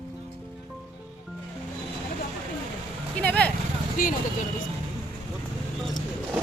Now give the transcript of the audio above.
কি নেবে? দিন ওদের জন্য।